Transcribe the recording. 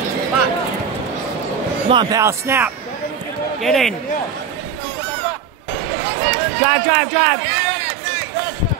Come on, pal, snap. Get in. Drive, drive, drive.